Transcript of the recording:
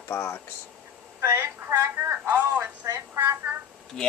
Box. Safe Cracker? Oh, it's Safe Cracker? Yeah.